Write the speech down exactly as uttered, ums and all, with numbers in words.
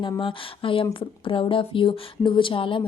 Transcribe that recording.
అమ్మా, I'm proud of you. నువ్వు చాలా.